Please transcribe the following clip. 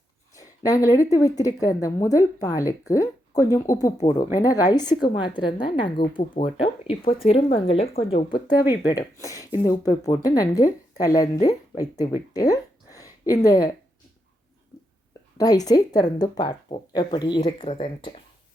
நாங்கள் எடுத்து வைத்திருக்கிற அந்த முதல் பாலுக்கு கொஞ்சம் உப்பு போடுவோம். ஏன்னா ரைஸுக்கு மாத்திரம்தான் நாங்கள் உப்பு போட்டோம். இப்போ திரும்ப எங்களுக்கு கொஞ்சம் உப்பு தேவைப்படும். இந்த உப்பை போட்டு நன்கு கலந்து வைத்துவிட்டு இந்த ரைஸை திறந்து பார்ப்போம் எப்படி இருக்கிறதுன்ட்டு.